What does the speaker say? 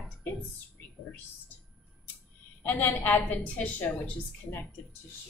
It's reversed. And then adventitia, which is connective tissue.